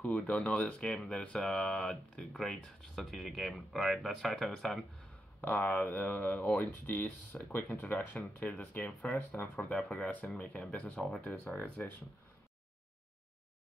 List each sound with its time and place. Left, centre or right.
0.0 s speech: left
3.0 s speech: centre
5.4 s speech: left
7.3 s speech: centre
7.8 s speech: left